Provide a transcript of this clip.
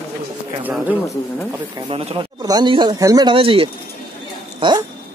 ज़्यादा ही मशहूर है ना। अबे कैमरा ना चलो। प्रधान जी के साथ हेलमेट आना चाहिए। हाँ?